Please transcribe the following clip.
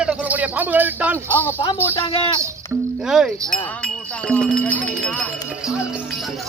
சொல்லக்கூடிய பாம்புகளை விட்டான். அவங்க பாம்பு விட்டாங்க. ஏய்.